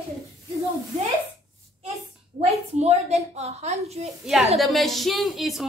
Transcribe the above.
So this is weighs more than 100 Yeah, the machine is.